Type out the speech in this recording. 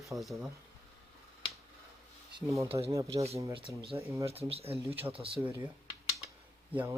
Fazladan. Şimdi montajını yapacağız invertörümüze. İnvertörümüz 53 hatası veriyor. Yanlış.